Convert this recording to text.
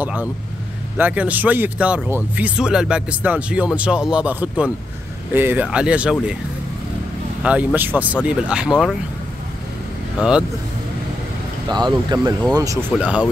طبعا، لكن شوي كتار هون. في سوق للباكستان، شي يوم ان شاء الله باخذكم عليه جولة. هاي مشفى الصليب الأحمر هاد. تعالوا نكمل هون، شوفوا القهاوي.